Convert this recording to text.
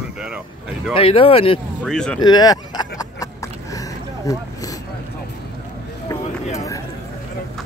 Daniel, how you doing? How you doing? Freezing. Yeah.